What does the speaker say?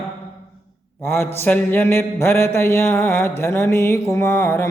வாத்சல்ய நிர்பரதயா ஜனனீ குமாரம்.